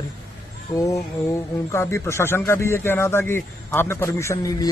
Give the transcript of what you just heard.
तो उनका भी, प्रशासन का भी ये कहना था कि आपने परमिशन नहीं ली।